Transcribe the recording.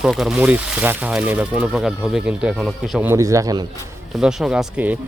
প্রকার মরিচ রাখা হয়নি বা কোনো প্রকার ঢোবে কিন্তু এখনও কৃষক মরিচ রাখে নাই। তো দর্শক, আজকে